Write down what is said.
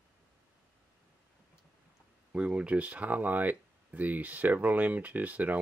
We will just highlight the several images that I